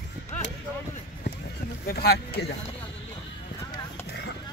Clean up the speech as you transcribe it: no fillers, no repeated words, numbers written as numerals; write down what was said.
भाग के जा।